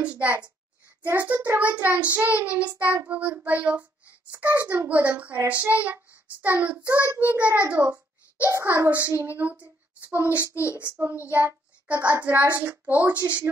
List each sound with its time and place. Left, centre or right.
0.0 s a child's voice: centre
1.0 s child singing: right
7.2 s a child's voice: right
8.6 s a child's voice: right
9.0 s child singing: right
10.5 s a child's voice: left
11.2 s child singing: right